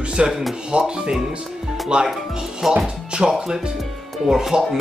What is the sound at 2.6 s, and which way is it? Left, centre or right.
Speech, centre.